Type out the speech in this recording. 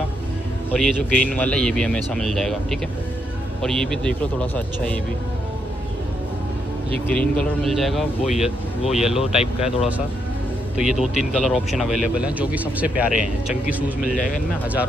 और ये जो ग्रीन वाला है ये भी हमेशा मिल जाएगा, ठीक है। और ये भी देख लो थोड़ा सा अच्छा है, ये भी, ये ग्रीन कलर मिल जाएगा, वो येलो टाइप का है थोड़ा सा। तो ये 2-3 colour option available हैं जो कि सबसे प्यारे हैं। चंकी शूज़ मिल जाएगा इनमें 1000।